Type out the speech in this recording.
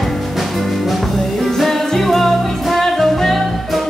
One place as you always has a welcome.